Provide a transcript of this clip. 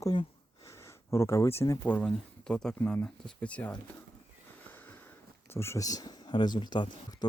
Рукавиці не порвані. То так надо, то спеціально. То щось результат. Хто